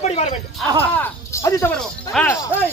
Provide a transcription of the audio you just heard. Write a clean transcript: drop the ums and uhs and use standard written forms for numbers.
எப்படி வர வேண்டும்? அது தவறும்.